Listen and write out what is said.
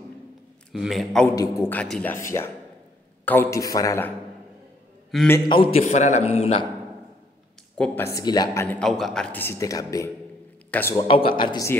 Mais aw de ko k'a tɛ lafiya, k'aw tɛ fara la. Mais aw tɛ fara la mun na? Ko parce que la ani aw ka artiste tɛ ka bɛn, k'a sɔrɔ aw ka artiste.